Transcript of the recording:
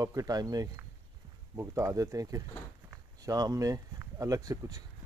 के टाइम में भुगता देते हैं कि शाम में अलग से कुछ।